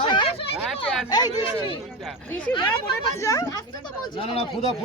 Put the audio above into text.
এই দিশি, দিশি যা, বোনের কাছে যা। না না না, খুদা।